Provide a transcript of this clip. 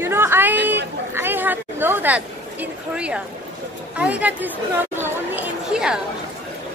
I had know that in Korea. I got this problem only in here.